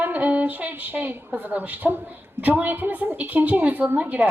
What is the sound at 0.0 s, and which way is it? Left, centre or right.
Speech, right.